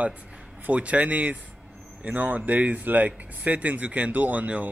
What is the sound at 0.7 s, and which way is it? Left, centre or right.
A man's voice, right.